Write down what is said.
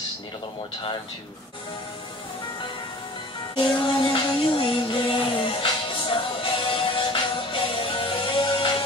Need a little more time to. Whenever you ain't there.